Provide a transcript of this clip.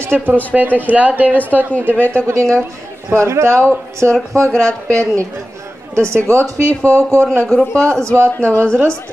Просвета 1909 година, квартал Църква, град Перник. Да се готви фолклорна група Златна възраст.